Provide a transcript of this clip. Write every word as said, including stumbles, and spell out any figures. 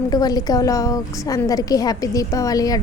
To Vallika vlogs. అందరికీ happy Deepavali.